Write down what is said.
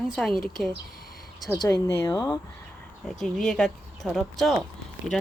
항상 이렇게 젖어 있네요. 여기 위에가 더럽죠? 이런.